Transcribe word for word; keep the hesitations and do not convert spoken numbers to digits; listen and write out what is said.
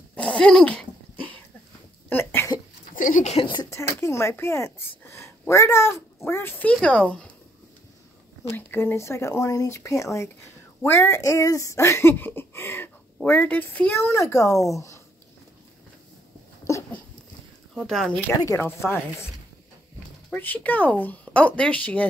Finnegan. Finnegan's attacking my pants. Where'd, uh, where'd Figo? My goodness, I got one in each pant leg. Where is, where did Fiona go? Hold on, we gotta get all five. Where'd she go? Oh, there she is.